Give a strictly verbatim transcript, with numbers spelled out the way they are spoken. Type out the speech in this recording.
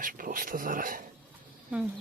Просто зараз.